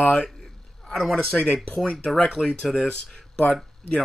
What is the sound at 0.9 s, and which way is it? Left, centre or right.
Speech, centre.